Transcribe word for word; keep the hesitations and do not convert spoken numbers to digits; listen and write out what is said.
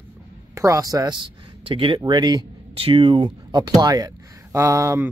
process to get it ready to apply it. Um,